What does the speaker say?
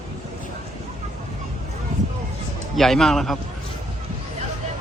ใหญ่มากแล้วครับ